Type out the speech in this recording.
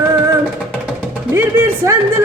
Bir bir sen.